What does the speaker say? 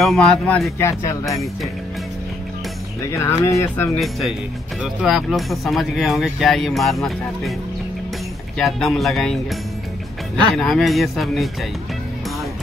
तो महात्मा जी क्या चल रहा है नीचे, लेकिन हमें ये सब नहीं चाहिए। दोस्तों आप लोग तो समझ गए होंगे क्या ये मारना चाहते हैं, क्या दम लगाएंगे, लेकिन हमें ये सब नहीं चाहिए।